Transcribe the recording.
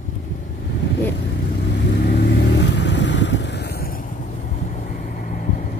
เนี่ย